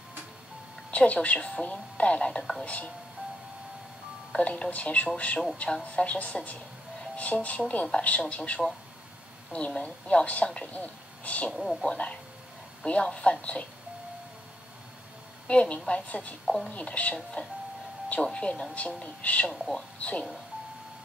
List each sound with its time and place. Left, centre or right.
0.9 s speech: left
4.3 s speech: left
9.8 s speech: left
11.5 s a woman's voice: centre
12.8 s speech: left
15.4 s a woman's voice: left
16.4 s speech: centre
16.7 s speech: left
19.5 s speech: centre
20.0 s speech: left